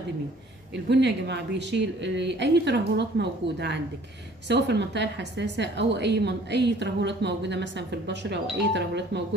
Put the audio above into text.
البني يا جماعة بيشيل اي ترهلات موجودة عندك، سواء في المنطقة الحساسة أو اي ترهلات موجودة مثلا في البشرة، أو اي ترهلات موجودة.